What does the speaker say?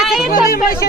Хвилин ми ще.